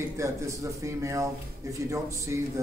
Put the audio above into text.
That this is a female. If you don't see the